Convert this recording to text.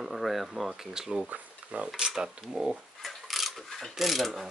Area markings look. Now it start to move. And then when I